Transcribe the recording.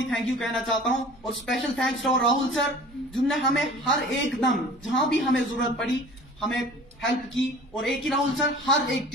Thank you कहना चाहता हूं और special thanks to Rahul sir, जिन्होंने हमें हर एक दम जहां भी हमें जरूरत पड़ी हमें हेल्प की। और एक ही राहुल सर हर एक।